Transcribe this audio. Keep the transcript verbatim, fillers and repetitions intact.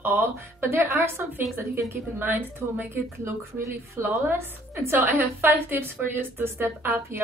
all, but there are some things that you can keep in mind to make it look really flawless. And so I have five tips for you to step up your